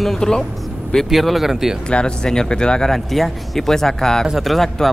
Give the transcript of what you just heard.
En otro lado, pierdo la garantía. Claro, sí señor, perdió la garantía y pues acá nosotros actuamos.